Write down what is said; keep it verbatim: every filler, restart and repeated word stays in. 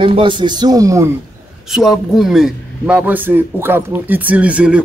M panse si yon moun, si w ap goumen, m pa panse ou ka itilize.